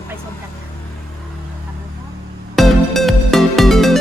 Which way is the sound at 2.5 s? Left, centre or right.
Centre.